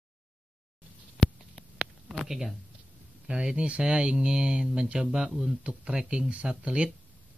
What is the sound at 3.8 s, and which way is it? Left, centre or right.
Speech, centre.